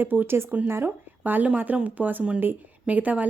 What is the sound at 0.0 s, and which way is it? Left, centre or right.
A woman's voice, right.